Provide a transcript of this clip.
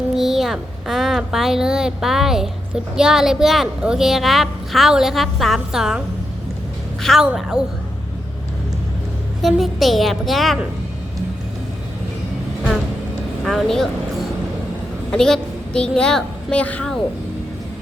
เงียบ ไปเลยไป สุดยอดเลยเพื่อน โอเคครับ เข้าเลยครับ3-2เข้าแล้ว เพื่อนไม่เตะเพื่อน อ่ะเอานี้ อันนี้ก็จริงแล้วไม่เข้า